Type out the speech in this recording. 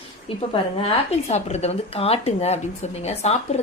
இப்போ பாருங்க, ஆப்பிள் சாப்பிட்றத வந்து காட்டுங்க அப்படின்னு சொன்னீங்க. சாப்பிட்றது.